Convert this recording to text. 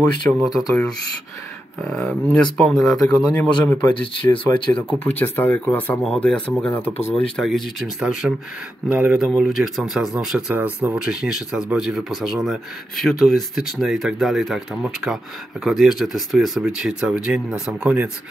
No to już nie wspomnę, dlatego no nie możemy powiedzieć, słuchajcie, no kupujcie stare kurwa samochody, ja sobie mogę na to pozwolić, tak, jeździć czymś starszym, no ale wiadomo, ludzie chcą coraz nowsze, coraz nowocześniejsze, coraz bardziej wyposażone, futurystyczne i tak dalej, tak, ta moczka, akurat jeżdżę, testuję sobie dzisiaj cały dzień, na sam koniec.